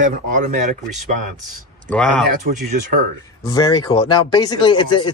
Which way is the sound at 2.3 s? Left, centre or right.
Right.